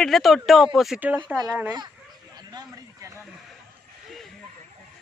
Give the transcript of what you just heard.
വീടിന്റെ തൊട്ട് ഓപ്പോസിറ്റുള്ള സ്ഥലമാണ്.